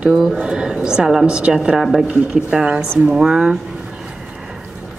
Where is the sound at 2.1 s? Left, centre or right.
Centre.